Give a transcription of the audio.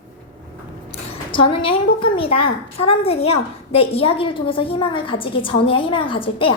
저는요, 행복합니다. 사람들이요, 내 이야기를 통해서 희망을 가지기 전에야 희망을 가질 때야.